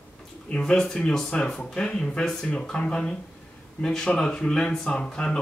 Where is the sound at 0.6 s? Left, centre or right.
Centre.